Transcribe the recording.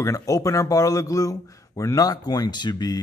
We're going to open our bottle of glue. We're not going to be